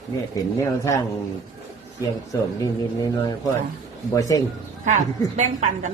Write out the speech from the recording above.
เนี่ยเป็นแนวทางเสียงโศกนิดๆน้อยๆก็บ่เซ็ง ค่ะ แบ่งปันกัน